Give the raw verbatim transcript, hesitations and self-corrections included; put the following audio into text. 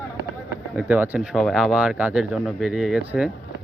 দেখতে পাচ্ছেন সবাই আবার কাজের জন্য বেরিয়ে গেছে।